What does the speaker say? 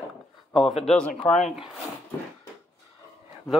Oh, if it doesn't crank,